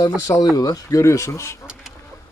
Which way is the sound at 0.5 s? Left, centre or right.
Left.